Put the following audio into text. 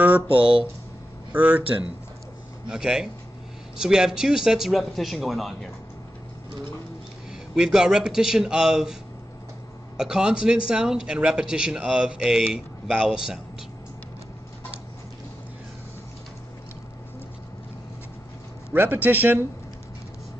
Purple, Erton. Okay? So we have two sets of repetition going on here. We've got repetition of a consonant sound and repetition of a vowel sound. Repetition.